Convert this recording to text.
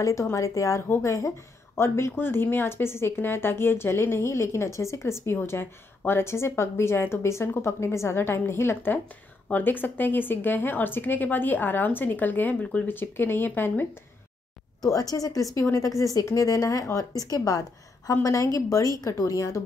तो हमारे तैयार हो गए हैं और बिल्कुल धीमे आंच पे इसे सेकना है ताकि ये जले नहीं, लेकिन अच्छे से क्रिस्पी हो जाए और अच्छे से पक भी जाए। तो बेसन को पकने में ज़्यादा टाइम नहीं लगता है। और देख सकते हैं कि ये सिक गए हैं और सिकने के बाद ये आराम से निकल गए हैं, बिल्कुल भी चिपके नहीं है पैन में। तो अच्छे से क्रिस्पी होने तक इसे सेकने देना है। और इसके बाद हम बनाएंगे बड़ी कटोरियाँ। तो।